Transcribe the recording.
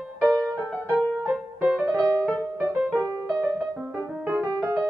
(no speech)